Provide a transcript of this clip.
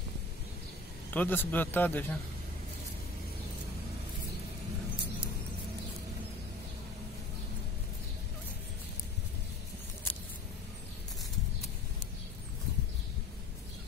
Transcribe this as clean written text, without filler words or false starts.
Todas brotadas já.